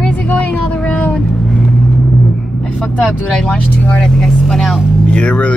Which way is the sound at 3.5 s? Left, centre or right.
Left.